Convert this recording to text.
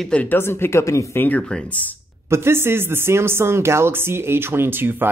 That it doesn't pick up any fingerprints. But this is the Samsung Galaxy A22.